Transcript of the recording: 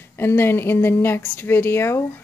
And then in the next video,